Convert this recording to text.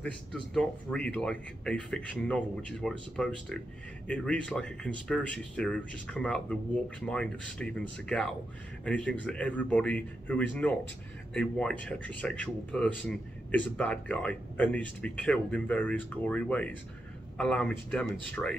This does not read like a fiction novel, which is what it's supposed to. It reads like a conspiracy theory which has come out of the warped mind of Steven Seagal, and he thinks that everybody who is not a white heterosexual person is a bad guy and needs to be killed in various gory ways. Allow me to demonstrate.